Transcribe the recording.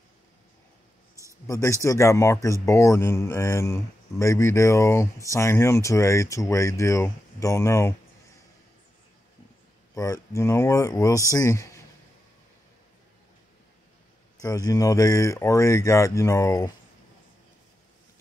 But they still got Marcus Board, and maybe they'll sign him to a two-way deal. Don't know. But you know what? We'll see. Because, you know, they already got, you know,